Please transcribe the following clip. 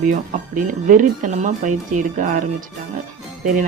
முடியும் அப்படின்னு வெறித்தனமாக பயிற்சி எடுக்க ஆரம்பிச்சிட்டாங்க. சரி.